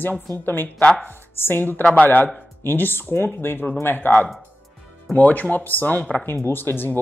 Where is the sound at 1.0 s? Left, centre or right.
Left.